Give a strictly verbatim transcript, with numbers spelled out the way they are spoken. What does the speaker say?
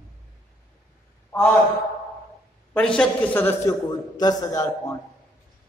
और परिषद के सदस्यों को दस हजार पाउंड।